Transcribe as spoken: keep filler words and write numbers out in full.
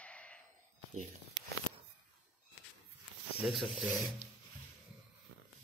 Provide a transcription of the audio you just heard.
ये देख सकते हो।